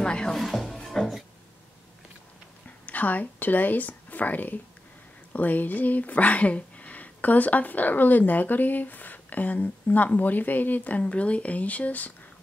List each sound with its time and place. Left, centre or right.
0.0 s music: centre
0.3 s music: centre
2.9 s a woman's voice: left